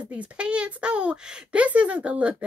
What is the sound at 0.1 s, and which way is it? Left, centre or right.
Speech, right.